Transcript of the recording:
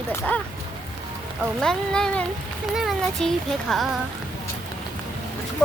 집에 가. 맨날 맨날 맨날 맨날 집에 가.